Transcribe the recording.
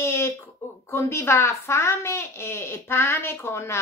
E condiva fame e pane con